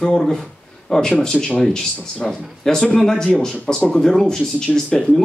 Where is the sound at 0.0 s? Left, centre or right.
Centre.